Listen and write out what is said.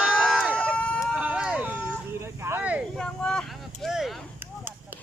ยังวะ